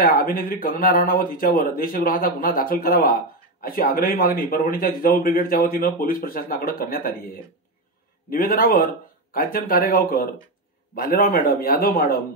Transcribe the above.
अभिनेत्री कंगना राणावत हिच्यावर देशद्रोहाचा गुन्हा दाखल करावा अशी आग्रही मागणी परभणीच्या जिजाऊ ब्रिगेडच्या वतीनं पोलीस प्रशासनाकडे करण्यात आली आहे. निवेदनावर कांचन Karegaonkar, Bhalerao madam, Yadav madam,